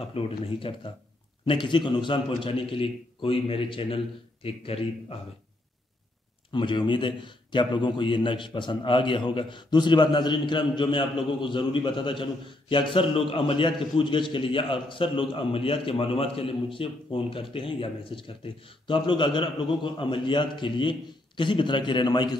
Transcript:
Upload नहीं करता, न किसी को नुकसान पहुंचाने के लिए कोई मेरे चैनल के करीब आवे। मुझे उम्मीद है कि आप लोगों को ये नक्श पसंद आ गया होगा। दूसरी बात नाज़रीन किराम, जो मैं आप लोगों को ज़रूरी बताता चलूँ कि अक्सर लोग अमलियात के पूछगछ के लिए या अक्सर लोग अमलियात के मालूमात के लिए मुझसे फ़ोन करते हैं या मैसेज करते हैं। तो आप लोग अगर आप लोगों को अमलियात के लिए किसी भी तरह की रहनुमाई की।